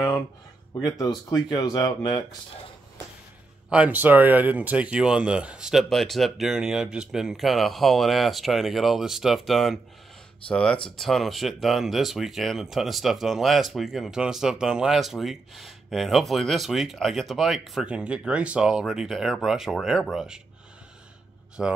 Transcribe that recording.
We'll get those Clecos out next. I'm sorry I didn't take you on the step-by-step journey. I've just been kind of hauling ass trying to get all this stuff done. So that's a ton of shit done this weekend, a ton of stuff done last weekend, a ton of stuff done last week. And hopefully this week I get the bike, freaking get Grace all ready to airbrush or airbrushed. So.